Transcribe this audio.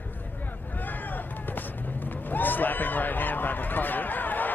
Slapping right hand by McCarter.